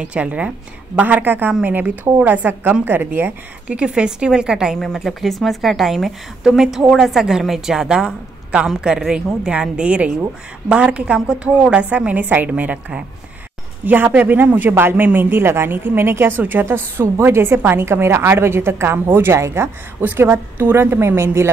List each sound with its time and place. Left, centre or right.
0.0 s a woman's voice: centre
4.7 s a woman's voice: centre; by 21.5 s right